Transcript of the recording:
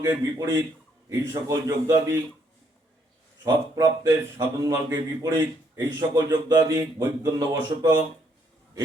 বিপরীত এই সকল যজ্ঞাদি, সৎপ্রাপ্তের সাধন মার্গের বিপরীত এই সকল যজ্ঞাদি বৈজ্ঞান্যবশত।